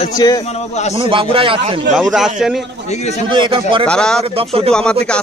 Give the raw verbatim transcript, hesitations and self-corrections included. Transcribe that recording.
কোনো বাবুরাই আসছেন, বাবুরা আসছেনি, শুধু এখন পরে তারা শুধু আমার দিকে।